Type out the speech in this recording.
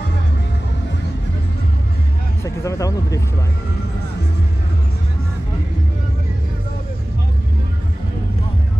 Isso aqui também tava no drift lá, hein?